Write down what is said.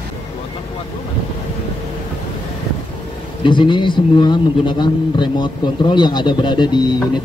Di sini semua menggunakan remote control yang ada berada di unit.